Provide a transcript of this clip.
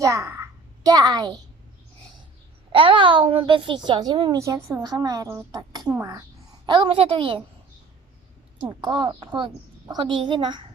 ยาแก้ไอ แล้วเรามันเป็นสีเขียวที่มันมีแคปซูลข้างในเราตัดขึ้นมา แล้วก็ไม่ใช่ตู้เย็น กลิ่นก็พอดีขึ้นนะ